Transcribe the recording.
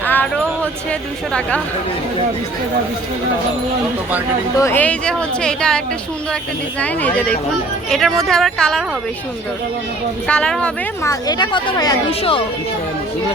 আরও হচ্ছে 200 টাকা। তো এই যে হচ্ছে এটা একটা সুন্দর একটা ডিজাইন, এই যে দেখুন, এটার মধ্যে আবার কালার হবে, সুন্দর কালার হবে। এটা কত ভাইয়া? 200।